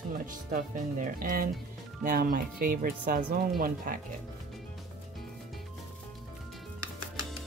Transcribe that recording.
Too much stuff in there. And now my favorite sazon, 1 packet.